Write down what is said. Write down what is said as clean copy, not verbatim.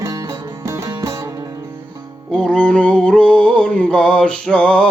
Uğrun uğrun kaşa.